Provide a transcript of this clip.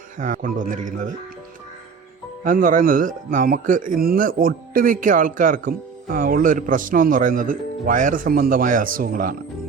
കൊണ്ടുവന്നിരിക്കുന്നത്. അതെന്ന് പറയുന്നത് നമുക്ക് ഇന്ന് ഒട്ടുമിക്ക ആൾക്കാർക്കും ഉള്ളൊരു പ്രശ്നമെന്ന് പറയുന്നത് വയറ് സംബന്ധമായ അസുഖങ്ങളാണ്.